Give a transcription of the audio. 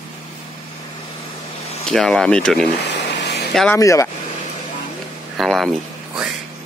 Ki alami don ini. Ki alami ya, Pak? Alami.